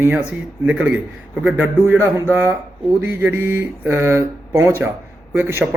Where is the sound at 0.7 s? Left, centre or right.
Centre; by 4.8 s right.